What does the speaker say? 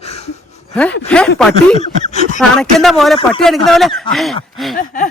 പട്ടി അണയ്ക്കുന്ന പോലെ, പട്ടി അണയ്ക്കുന്ന പോലെ.